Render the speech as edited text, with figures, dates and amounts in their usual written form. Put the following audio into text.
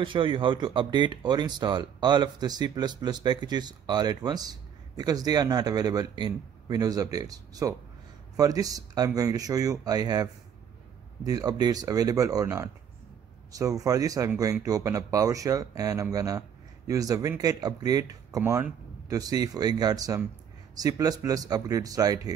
Will show you how to update or install all of the C++ packages all at once because they are not available in Windows updates. So for this I'm going to show you I have these updates available or not. So for this I'm going to open up PowerShell and I'm gonna use the winget upgrade command to see if I got some C++ upgrades right here.